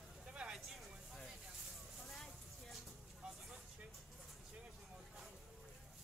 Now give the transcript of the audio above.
这边海鸡母。我要1000。好，一个1000，1000个先。